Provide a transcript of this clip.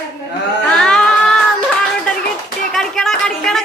ആ, നാണുട്ടന് കിട്ടി. കടിക്കടാ, കടിക്കടാ.